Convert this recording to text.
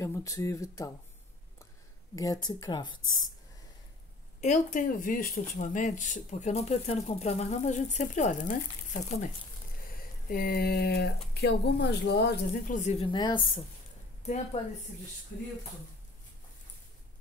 É motivo e tal. Getty Crafts. Eu tenho visto ultimamente, porque eu não pretendo comprar mais não, mas a gente sempre olha, né? Sabe como é? Que algumas lojas, inclusive nessa, tem aparecido escrito.